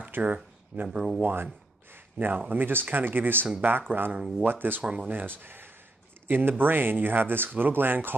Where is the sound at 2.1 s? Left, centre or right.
Right.